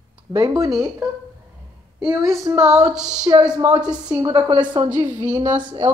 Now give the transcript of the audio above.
Bem bonita. E o esmalte é o esmalte 5 da coleção Divinas. É o